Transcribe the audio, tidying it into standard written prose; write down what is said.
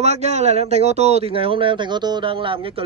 Bác nhá, là em Thành ô tô. Thì ngày hôm nay em Thành ô tô đang làm cái clip.